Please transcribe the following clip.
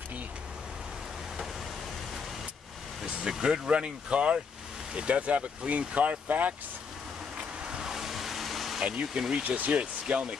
This is a good running car. It does have a clean Carfax. And you can reach us here at Skalnek